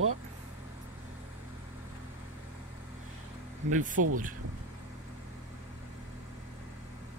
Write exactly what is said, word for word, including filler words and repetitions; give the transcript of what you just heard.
What? Move forward.